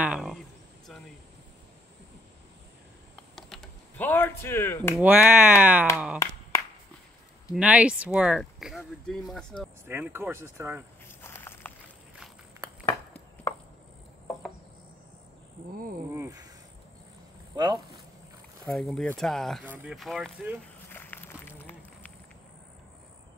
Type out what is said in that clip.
Uneven. It's uneven. Par two. Wow. Nice work. Did I redeem myself? Stay in the course this time. Ooh. Oof. Well, probably gonna be a tie. Gonna be a par two.